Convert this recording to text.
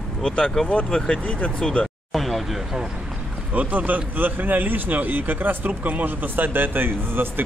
Вот так, а вот выходить отсюда. Понял, где хорошо. Вот тут до хрена лишнего, и как раз трубка может достать до этой застыковки.